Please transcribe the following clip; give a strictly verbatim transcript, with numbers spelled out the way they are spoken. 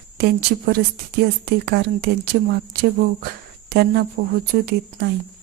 त्यांची परिस्थिती असते, कारण त्यांचे मागचे भोग त्यांना पोहोचू देत नाही.